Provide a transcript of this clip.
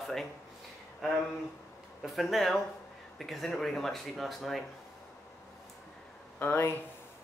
But for now, because I didn't really get much sleep last night, I